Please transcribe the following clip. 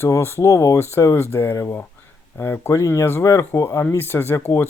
Цього слова ось це ось дерево. Коріння зверху, а місце, з якого